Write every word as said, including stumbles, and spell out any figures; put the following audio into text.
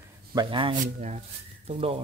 bảy hai thì tốc độ.